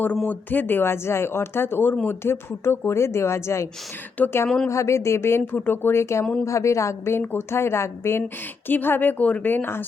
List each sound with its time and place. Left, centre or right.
0.3 s a woman's voice: left
4.4 s speech: centre
4.7 s a woman's voice: left